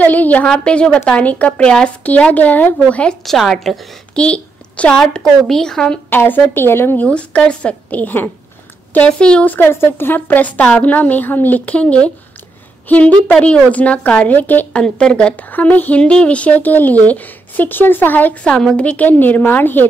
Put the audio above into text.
चलिए यहाँ पे जो बताने का प्रयास किया गया है वो है चार्ट, कि चार्ट को भी हम as a TLM use कर सकते हैं। कैसे यूज कर सकते हैं? प्रस्तावना में हम लिखेंगे, हिंदी परियोजना कार्य के अंतर्गत हमें हिंदी विषय के लिए शिक्षण सहायक सामग्री के निर्माण हेतु।